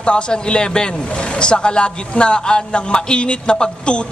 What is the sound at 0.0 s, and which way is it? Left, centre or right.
A man's voice, left.